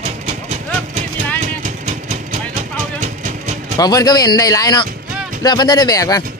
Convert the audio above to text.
เออ ไม่มีไรแม่ ไปรถเป่าอยู่ ของเพิ่นก็เว้นได้หลายเนาะ เรือเพิ่นได้แบกป่ะ